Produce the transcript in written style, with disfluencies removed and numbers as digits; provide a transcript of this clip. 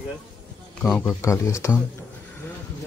गांव का काली स्थान।